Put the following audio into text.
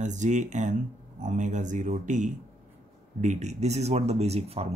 J n omega 0 t dt. This is what the basic formula.